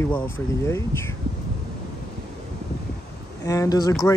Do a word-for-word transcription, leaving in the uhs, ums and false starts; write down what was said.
Well for the age, and is a great